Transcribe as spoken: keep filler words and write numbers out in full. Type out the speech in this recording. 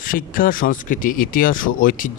শিক্ষা, সংস্কৃতি, ইতিহাস ও ঐতিহ্য।